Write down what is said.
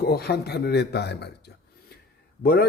한탄을 했다 이 말이죠. 뭐라.